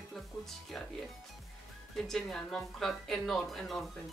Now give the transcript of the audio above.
Plăcut și chiar e genial. M-am bucurat enorm, enorm pentru